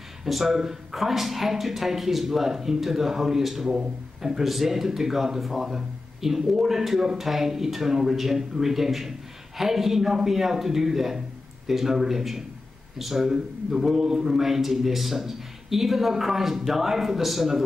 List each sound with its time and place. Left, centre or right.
0.2 s speech: centre